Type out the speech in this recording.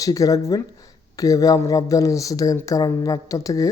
শিখে রাখবেন কীভাবে আমরা ব্যালেন্স দেখেন কারণ নাটটা থেকে।